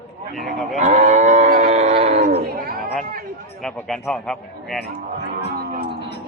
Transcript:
นี่นะครับเด้อ 5,000รับประกันท้องครับแม่นี่